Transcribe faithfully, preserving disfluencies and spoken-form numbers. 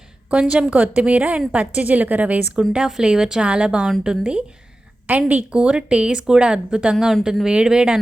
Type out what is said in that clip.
కొంచెం కొత్తిమీర అండ్ పచ్చి జీలకర్ర వేసుకుంటే ఆ ఫ్లేవర్ చాలా బాగుంటుంది. అండ్ ఈ కూర టేస్ట్ కూడా అద్భుతంగా ఉంటుంది. వేడివేడి.